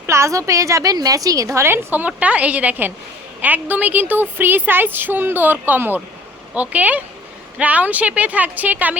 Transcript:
Palazzo পেয়ে যাবেন ম্যাচিংয়ে। ধরেন কোমরটা, এই যে দেখেন, একদমই কিন্তু ফ্রি সাইজ, সুন্দর কোমর। ওকে, রাউন্ড শেপে থাকছে।